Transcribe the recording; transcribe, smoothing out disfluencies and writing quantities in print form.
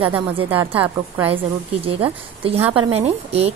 ज़्यादा मज़ेदार था, आप लोग ट्राई ज़रूर कीजिएगा। तो यहाँ पर मैंने एक